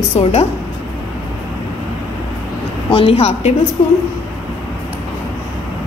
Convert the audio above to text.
Soda, only half tablespoon.